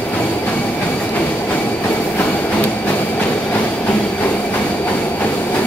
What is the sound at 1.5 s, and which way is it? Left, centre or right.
Train, left.